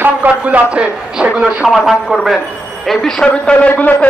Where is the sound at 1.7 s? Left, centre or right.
Centre.